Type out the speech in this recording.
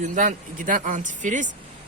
Suyundan giden antifriz.